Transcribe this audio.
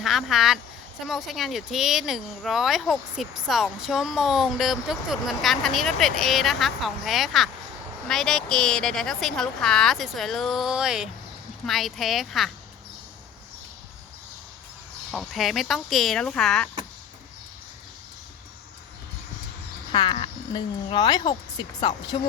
5,000 ชั่วโมงใช้งานอยู่ที่ 162 ชั่วโมง เดิมทุกจุดเหมือนกันคันนี้รถเกรด A นะคะ ของแท้ค่ะ ไม่ได้เกใดๆทั้งสิ้นค่ะลูกค้าสวยๆเลย ไม่แท้ค่ะ ของแท้ไม่ต้องเกนะลูกค้า ค่ะ 162 ชั่วโมง